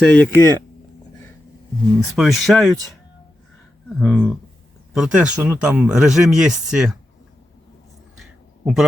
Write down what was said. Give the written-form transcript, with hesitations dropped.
Які сповіщають про те, що, ну, там режим є.